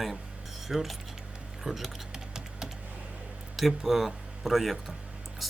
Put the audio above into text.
Name First Project. Тип проєкту.